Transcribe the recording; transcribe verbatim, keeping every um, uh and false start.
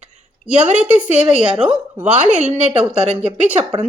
ఎవరైతే సేవ్ అయ్యారో వాళ్ళు ఎలిమినేట్ అవుతారని చెప్పి చెప్పడం.